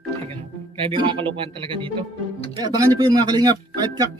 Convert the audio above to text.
Teka, grabe yung mga kalokohan talaga dito. Kaya abangan niyo po yung mga kalingap. 5 cock.